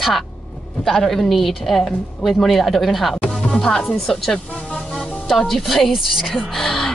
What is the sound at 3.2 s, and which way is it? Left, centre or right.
Music, centre.